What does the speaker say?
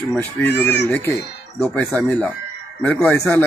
मछली वगैरह लेके दो पैसा मिला। मेरे को ऐसा।